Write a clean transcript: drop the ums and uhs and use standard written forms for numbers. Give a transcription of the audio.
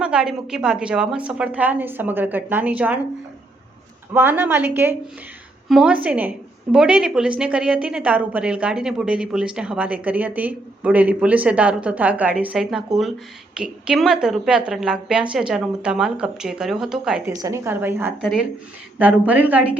ગાડી મૂકી ભાગી જવામાં સફળ થયા અને સમગ્ર ઘટનાની જાણ વાહનના માલિકે મોહસીને બોડેલી પોલીસને કરી હતી અને દારૂ ભરેલ ગાડીને બોડેલી પોલીસને હવાલે કરી હતી. બોડેલી પોલીસે દારૂ તથા ગાડી સહિતના કુલ કિંમત રૂપિયા 3,82,000નો મુદ્દામાલ કબજે કર્યો હતો. કાયદેસરની કાર્યવાહી હાથ ધરેલ. દારૂ ભરેલ ગાડી.